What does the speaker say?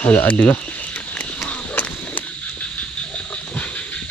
Agak ada lah.